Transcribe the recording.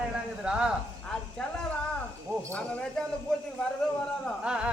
என்னங்குதுடா? அது செல்லாதான். ஓஹோ. அங்க வச்சா அந்த பூச்சிக்கு வரவே வராதான். ஆ, ஆ.